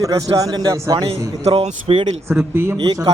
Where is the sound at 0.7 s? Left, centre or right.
Right.